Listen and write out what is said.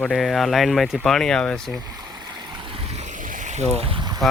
પડે. આ લાઇનમાંથી પાણી આવે છે. જો.